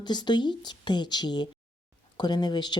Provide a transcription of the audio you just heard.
Протистоїть течії. Кореневище.